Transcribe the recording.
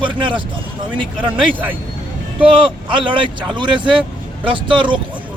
વર્ગના રસ્તાનું નવીનીકરણ નહીં થાય તો આ લડાઈ ચાલુ રહેશે. રસ્તા રોકવાનું.